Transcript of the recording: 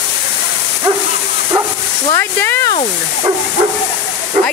Slide down.